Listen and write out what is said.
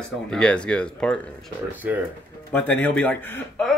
You guys go as partners, right? For sure. But then he'll be like,